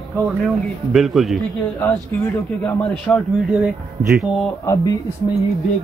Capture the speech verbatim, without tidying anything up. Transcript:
Cover नहीं होंगी। बिल्कुल जी। ठीक है, आज की वीडियो क्योंकि हमारे शॉर्ट वीडियो है जी, तो अभी इसमें ये बैग।